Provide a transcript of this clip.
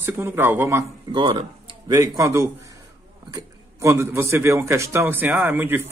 Segundo grau. Vamos agora ver quando você vê uma questão assim, ah, é muito difícil.